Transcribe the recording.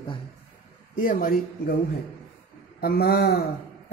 है। ये हमारी गऊ है। अम्मा।